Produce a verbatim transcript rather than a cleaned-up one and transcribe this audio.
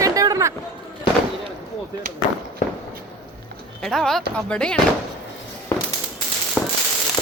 വിടണ. എടാ, അവിടെയാണ്.